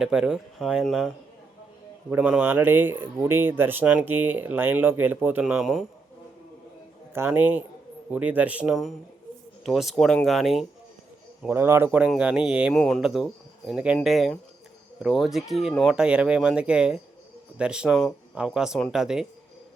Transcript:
గడిపారు. హాయ్ అన్న. ఇప్పుడు మనం ఆల్రెడీ గుడి దర్శనానికి లైన్లోకి వెళ్ళిపోతున్నాము. కానీ గుడి దర్శనం తోసుకోవడం కానీ గొడవలాడుకోవడం కానీ ఏమీ ఉండదు. ఎందుకంటే రోజుకి 120 మందికే దర్శనం అవకాశం ఉంటుంది.